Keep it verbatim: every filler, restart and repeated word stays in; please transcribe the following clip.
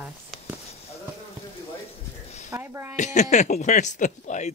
I thought there was gonna be lights in here. Bye, Brian. Where's the lights?